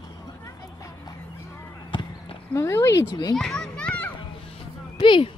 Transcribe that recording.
Mommy, what are you doing? B.